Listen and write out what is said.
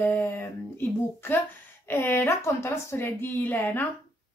Ebook. Racconta la storia di Lena.